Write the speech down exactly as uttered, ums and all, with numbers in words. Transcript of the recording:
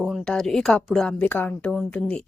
ఉంటారు. ఇక అప్పుడు అంబిక అంటూ ఉంటుంది.